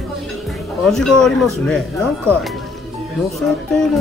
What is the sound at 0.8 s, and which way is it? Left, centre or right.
Speech, centre.